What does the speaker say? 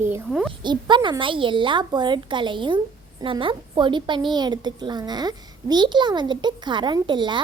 வேகும். இப்போ நம்ம எல்லா பொருட்களையும் நம்ம பொடி பண்ணி எடுத்துக்கலாங்க. வீட்டில் வந்துட்டு கரண்ட் இல்லை.